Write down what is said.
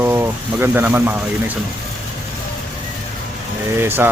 Maganda naman, mga kainags, ano. Eh, sa